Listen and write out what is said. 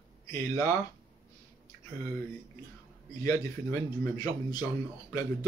Et là, il y a des phénomènes du même genre, mais nous sommes en plein dedans.